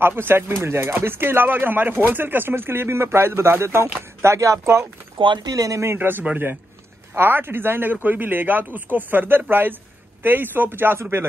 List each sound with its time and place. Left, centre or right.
0.0 s speech: right
5.5 s speech: right
5.9 s speech: right